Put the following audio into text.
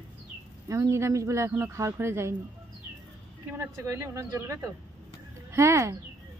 আমি নিরামিষ বলে এখনো খাওয়ার ঘরে যাইনি। কি মনে হচ্ছে কইলে উনান জ্বলবে তো? হ্যাঁ।